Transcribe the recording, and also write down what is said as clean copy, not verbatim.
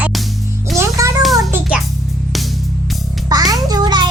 ഇനി ഞാൻ കടുക് പൊട്ടിക്കാം. പാൻ ചൂടായി.